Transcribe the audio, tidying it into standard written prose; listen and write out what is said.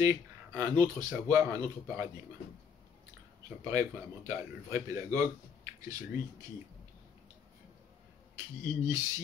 À un autre savoir, à un autre paradigme. Ça me paraît fondamental. Le vrai pédagogue, c'est celui qui initie.